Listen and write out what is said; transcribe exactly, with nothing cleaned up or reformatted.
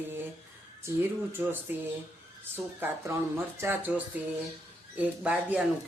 જીરું જોશે, સૂકા ત્રણ મરચાં જોશે, એક બાદિયાનું.